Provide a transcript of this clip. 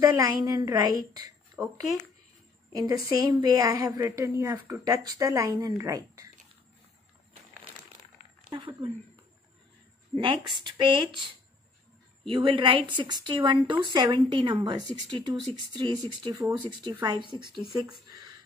The line and write. Okay. In the same way I have written, you have to touch the line and write. Next page, you will write 61 to 70 numbers, 62, 63, 64, 65, 66.